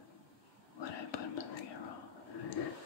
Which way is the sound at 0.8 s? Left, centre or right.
Left.